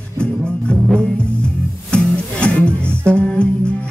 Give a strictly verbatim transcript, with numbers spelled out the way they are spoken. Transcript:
We walk away, whispering.